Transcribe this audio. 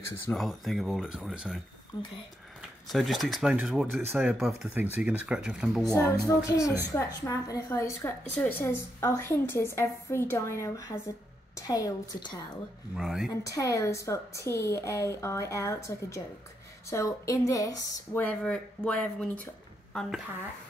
It's not a thing of all on its own. Okay. So just explain to us, what does it say above the thing? So you're going to scratch off number one. So it's volcano scratch map, and if I scratch, so it says our hint is every dino has a tail to tell. Right. And tail is spelled T-A-I-L. It's like a joke. So in this, whatever we need to unpack.